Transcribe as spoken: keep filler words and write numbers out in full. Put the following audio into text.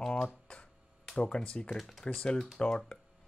Auth token secret result dot.